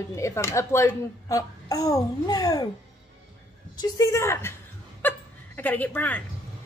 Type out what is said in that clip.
If I'm uploading, oh no. Did you see that? I gotta get Bryant.